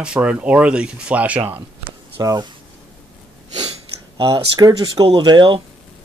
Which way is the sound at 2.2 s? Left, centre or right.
Right.